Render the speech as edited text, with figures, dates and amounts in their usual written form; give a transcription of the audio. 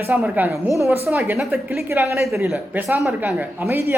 பேசாமல் இருக்காங்க. 3 வருஷமாக என்னத்தை கிழிக்கிறாங்கன்னே தெரியல, பேசாமல் இருக்காங்க, அமைதியாக.